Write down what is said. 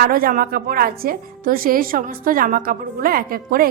আরও জামা কাপড় আছে, তো সেই সমস্ত জামা কাপড়গুলো এক এক করে।